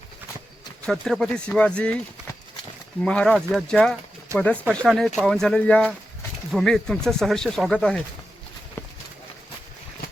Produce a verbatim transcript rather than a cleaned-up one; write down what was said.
छत्रपती शिवाजी महाराज यांच्या पदस्पर्शाने पावन झालेल्या या भूमीत तुमचं सहर्ष स्वागत आहे.